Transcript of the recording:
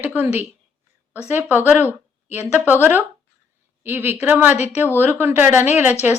పెట్టుకుంది. ఒసే పొగరు, ఎంత పొగరు! ఈ విక్రమాదిత్య ఊరుకుంటాడని ఇలా.